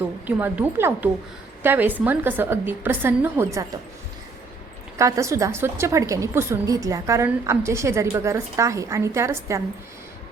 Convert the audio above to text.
किंवा धूप लावतो त्यावेळेस मन कसं अगदी प्रसन्न होत जातं. काचासुद्धा स्वच्छ फडक्याने पुसून घेतल्या, कारण आमच्या शेजारी बघा रस्ता आहे आणि त्या रस्त्यां.